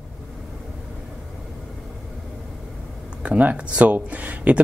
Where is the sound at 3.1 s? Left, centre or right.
Right.